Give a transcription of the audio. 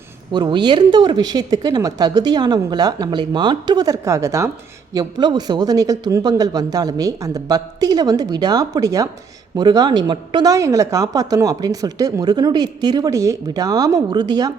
ஒரு உயர்ந்த ஒரு விஷயத்துக்கு நம்ம தகுதியானவங்களாக நம்மளை மாற்றுவதற்காக தான் எவ்வளவு சோதனைகள் துன்பங்கள் வந்தாலுமே அந்த பக்தியில் வந்து விடாப்பிடியாக முருகா நீ மட்டும்தான் எங்களை காப்பாற்றணும் அப்படின்னு சொல்லிட்டு முருகனுடைய திருவடியை விடாமல் உறுதியாக.